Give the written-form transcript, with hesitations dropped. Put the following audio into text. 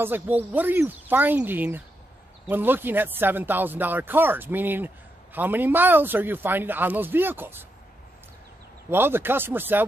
I was like, well, what are you finding when looking at $7,000 cars? Meaning, how many miles are you finding on those vehicles? Well, the customer said,